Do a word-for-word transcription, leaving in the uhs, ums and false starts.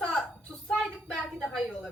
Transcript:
Tutsaydık belki daha iyi olabilir.